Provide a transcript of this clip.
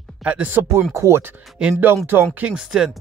at the Supreme Court in downtown Kingston.